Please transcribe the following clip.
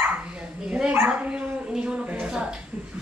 Hindi, buhat mo yung inihulog ko sa.